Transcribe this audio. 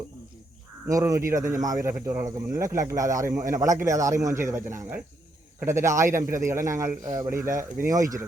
100 125 மாவீரர் பெற்றோர்களுக்கு முன்னில் கிழக்கில் அதை அறிமுகம், வழக்கில் அதை அறிமுகம் செய்து வச்ச நாங்கள் கிட்டத்தட்ட 1000 பிரதிகளை நாங்கள் வெளியில் விநியோகிச்சிருக்கோம்.